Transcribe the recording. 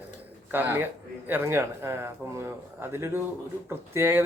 കാർണിക ഇറങ്ങുകയാണ്. അപ്പം അതിലൊരു പ്രത്യേകത.